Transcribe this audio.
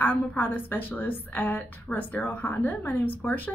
I'm a product specialist at Russ Darrow Honda. My name is Portia,